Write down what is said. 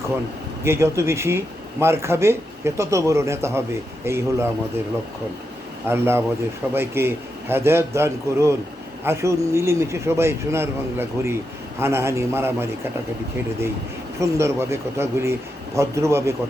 লক্ষণ। যে যত বেশি মার খাবে সে তত বড় নেতা হবে, এই হলো আমাদের লক্ষণ। আল্লাহ আমাদের সবাইকে হেদায়েত দান করুন। আসুন মিলেমিশে সবাই সোনার বাংলা ঘুরি, হানাহানি মারামারি কাটাকাটি ছেড়ে দেই, সুন্দরভাবে কথাগুলি ভদ্রভাবে কথা।